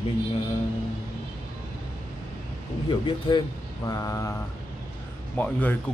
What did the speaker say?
Mình cũng hiểu biết thêm và mọi người cùng.